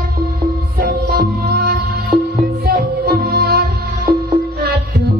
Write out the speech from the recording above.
Sumur, sumur, aduh.